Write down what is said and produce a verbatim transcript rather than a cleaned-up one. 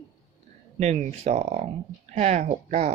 หนึ่งสองห้าหกเก้า